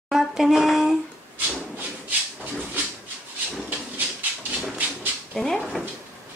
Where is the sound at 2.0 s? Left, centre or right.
Right.